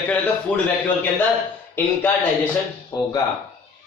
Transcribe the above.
Vacuole है तो food vacuole के अंदर इनका डाइजेशन होगा।